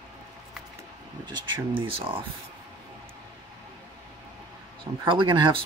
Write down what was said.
Let me just trim these off. So I'm probably going to have